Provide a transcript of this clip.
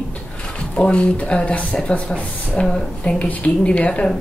Und das ist etwas, was, denke ich, gegen die Werte